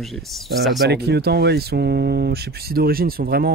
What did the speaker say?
Bah, les clignotants, ouais, ils sont, je sais plus si d'origine, ils sont vraiment